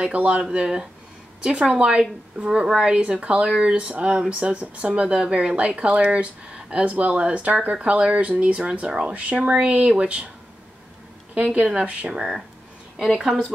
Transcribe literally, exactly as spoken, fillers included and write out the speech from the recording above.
Like a lot of the different wide varieties of colors, um, so some of the very light colors as well as darker colors, and these ones are all shimmery, which can't get enough shimmer. And it comes